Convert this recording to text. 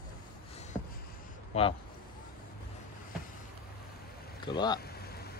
Wow. Look at that.